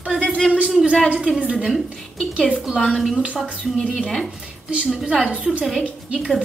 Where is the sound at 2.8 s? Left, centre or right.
Centre.